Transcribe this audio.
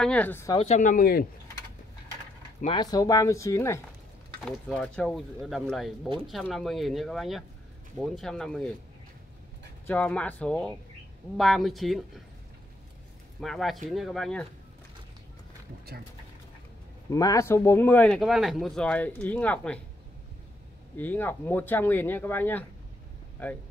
Nhé, 650.000. Mã số 39 này, một giò trâu đầm lầy 450.000 nha các bác nhé. 450.000 cho mã số 39. Mã 39 nha các bác nhé. 100. Mã số 40 này các bác này, một giò ý ngọc này. Ý ngọc 100.000 nha các bác nhé. Đấy.